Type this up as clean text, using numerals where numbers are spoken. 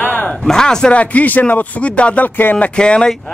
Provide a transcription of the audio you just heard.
Maxaa saraakiisha nabad sugiddaa dalkeenna keenay?